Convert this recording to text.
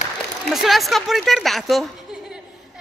Ma sono a scopo ritardato?